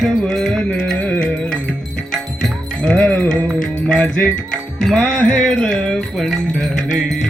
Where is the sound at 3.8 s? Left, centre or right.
Centre.